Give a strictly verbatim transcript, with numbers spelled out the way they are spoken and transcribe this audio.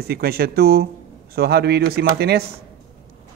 Sequential two. So how do we do simultaneous?